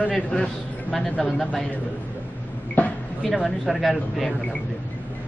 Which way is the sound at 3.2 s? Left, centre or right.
Centre.